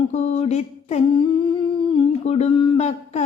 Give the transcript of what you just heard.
കൂടിത്തൻ കുടുംബക്കാർ.